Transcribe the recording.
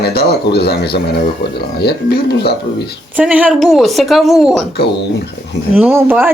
Не дала, коли заміж за мене виходила, а я тобі гарбуза привіз. Це не гарбуз, це кавун. Кавун. Ну, бач.